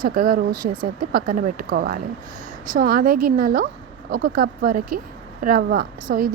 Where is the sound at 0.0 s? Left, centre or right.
Right.